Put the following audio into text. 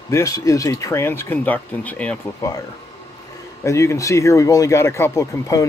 This is a transconductance amplifier. As you can see here, we've only got a couple of components.